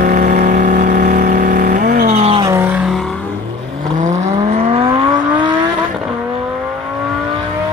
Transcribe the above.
(no speech)